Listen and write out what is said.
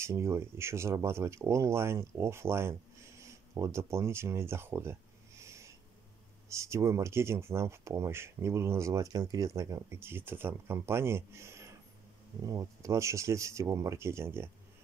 Семьей, еще зарабатывать онлайн, офлайн, вот дополнительные доходы. Сетевой маркетинг нам в помощь. Не буду называть конкретно какие-то там компании. Ну, вот, 26 лет в сетевом маркетинге.